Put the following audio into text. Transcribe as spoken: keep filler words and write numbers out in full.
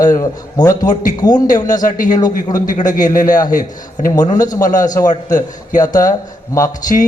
महत्त्व टिकवून ठेवण्यासाठी हे लोक इकडून तिकडे गेलेले आहेत. आणि म्हणूनच मला असं वाटतं की आता मागची.